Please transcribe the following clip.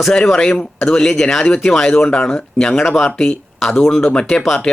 കോൺഗ്രസ്സുകാർ പറയും അത് വലിയ ജനാധിപത്യമായതുകൊണ്ടാണ് ഞങ്ങളുടെ പാർട്ടി അതുകൊണ്ട് മറ്റേ പാർട്ടി.